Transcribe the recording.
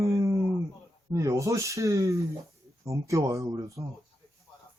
6시 넘게 와요. 그래서.